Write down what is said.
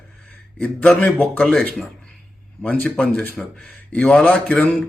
ఇద్దరిని బొక్కల్లో వేసినారు. మంచి పని చేసినారు. ఇవాళ కిరణ్